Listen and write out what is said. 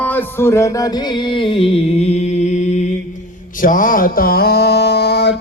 सुरनदी ख्याता.